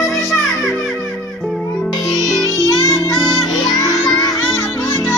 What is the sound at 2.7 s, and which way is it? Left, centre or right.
Music, left.